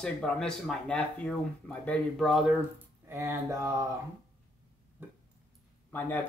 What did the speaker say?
Sick, but I'm missing my nephew, my baby brother, and my nephew.